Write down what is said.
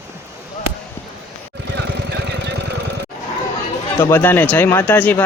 તો બધાને જય માતાજી.